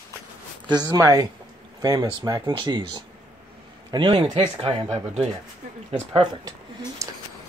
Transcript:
This is my famous mac and cheese. And you don't even taste the cayenne pepper, do you? Mm-mm. It's perfect. Mm-hmm.